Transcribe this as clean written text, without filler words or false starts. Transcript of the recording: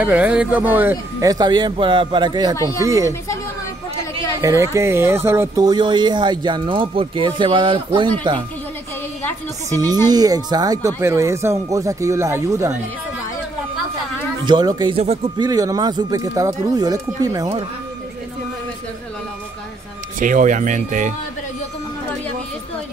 Pero es como está bien para que ella confíe. Me salió no es porque le quiera Pero es que eso es lo tuyo, hija, ya no, porque él se va a dar cuenta. Es que yo le quería ayudar, sino que sí, exacto, pero esas son cosas que ellos las ayudan. Yo lo que hice fue escupirle, yo nomás supe que estaba crudo, yo le escupí mejor. Sí, obviamente. No, pero yo como no lo había visto.